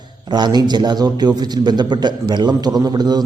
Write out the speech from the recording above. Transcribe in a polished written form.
റാന്നി ജല അതോറിറ്റി ഓഫീസിൽ ബന്ധപ്പെട്ട് വെള്ളം തുറന്നുവിടുന്നത്.